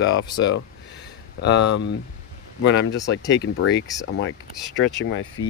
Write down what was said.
Off. So when I'm just like taking breaks, I'm like stretching my feet.